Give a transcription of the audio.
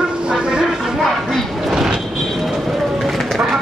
Tenir son mot à dire.